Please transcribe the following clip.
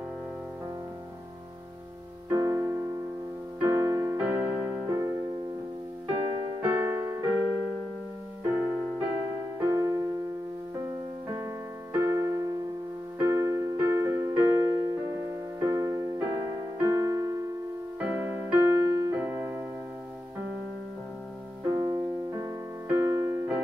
(no speech)